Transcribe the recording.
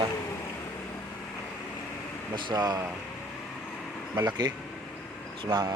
Mas malaki. Mas.